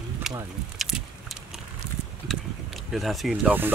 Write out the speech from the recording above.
ខ្លាចគេថាស៊ីដង។